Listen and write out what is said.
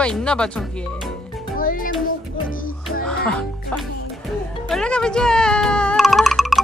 있나봐 저기에. 원래 먹고 이거야. 올라가 보자.